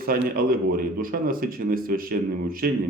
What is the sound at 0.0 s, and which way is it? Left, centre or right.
Speech, right.